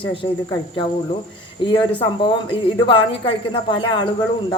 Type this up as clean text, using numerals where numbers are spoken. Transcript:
ശേഷം ഇത് കഴിക്കാവുള്ളൂ. ഈ ഒരു സംഭവം ഇത് വാങ്ങി കഴിക്കുന്ന പല ആളുകളും ഉണ്ട്.